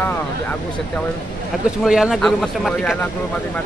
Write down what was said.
Di Agus Setiawan. Agus Mulyana guru Agus matematika. Mulyana guru matematika.